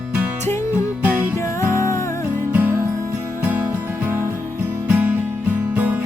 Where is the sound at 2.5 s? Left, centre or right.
Right.